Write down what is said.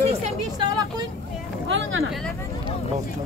85 ta ola qo'ying. Oling ana.